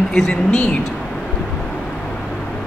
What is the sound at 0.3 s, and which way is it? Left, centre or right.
Speech, centre.